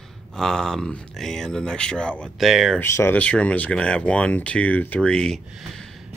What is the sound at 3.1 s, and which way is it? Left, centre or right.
Speech, left.